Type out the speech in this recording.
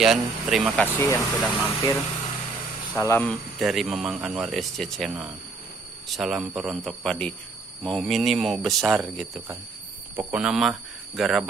Sekian, terima kasih yang sudah mampir. Salam dari Mamang Anwar SC Channel. Salam perontok padi. Mau mini mau besar gitu kan. Pokoknya mah garabah.